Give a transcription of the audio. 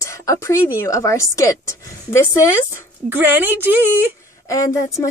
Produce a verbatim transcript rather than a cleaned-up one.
a preview of our skit. This is Granny G. And that's my